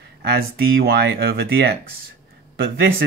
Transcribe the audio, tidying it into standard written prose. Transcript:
as dy over dx. But this